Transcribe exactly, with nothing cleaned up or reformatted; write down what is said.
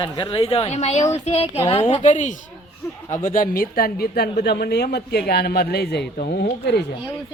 ઘરે લઈ જવાની. એમાં એવું છે કે તો હું શું કરીશ? આ બધા મિતાન બીતાન બધા મને એમ જ કે કે આને મારે લઈ જવી, તો હું શું કરીશ? એવું.